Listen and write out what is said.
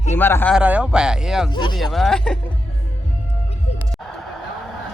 એ મારા હારા હો ભાઈ, એમ છે ને ભાઈ.